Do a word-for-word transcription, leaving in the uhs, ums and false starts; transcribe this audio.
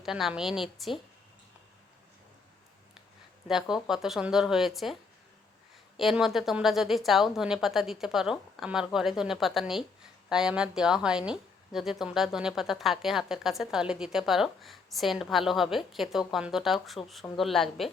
এটা নামিয়ে নিচ্ছি। দেখো কত সুন্দর হয়েছে। এর মধ্যে তোমরা যদি চাও ধনে পাতা দিতে পারো, আমার ঘরে ধনে পাতা নেই তাই আমার দেওয়া হয়নি। যদি তোমরা ধনে পাতা থাকে হাতের কাছে তাহলে দিতে পারো, সেন্ট ভালো হবে, খেতেও গন্ধটাও খুব সুন্দর লাগবে।